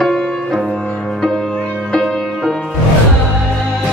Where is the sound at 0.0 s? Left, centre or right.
Centre.